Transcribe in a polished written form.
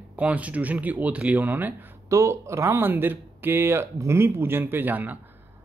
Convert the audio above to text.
Constitution की oath ली उन्होंने, तो राम मंदिर के भूमि पूजन पे जाना।